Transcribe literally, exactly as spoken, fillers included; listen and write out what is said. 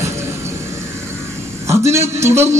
അതിനെ തുടർന്ന്.